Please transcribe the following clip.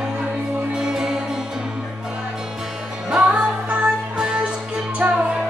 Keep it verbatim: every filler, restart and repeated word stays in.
Bought my first guitar.